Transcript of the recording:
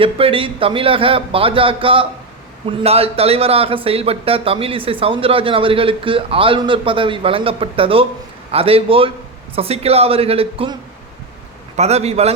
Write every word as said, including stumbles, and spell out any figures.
எப்படி தமிழக பாஜக முன்னாள் தலைவராக செயல்பட்ட தமிழிசை சவுந்தரராஜன் அவர்களுக்கு ஆளுநர் பதவி வழங்கப்பட்டதோ, அதேபோல் சசிகலா அவர்களுக்கும் பதவி வழங்க.